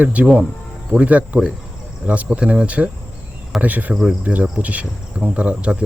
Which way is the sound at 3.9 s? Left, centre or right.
Centre.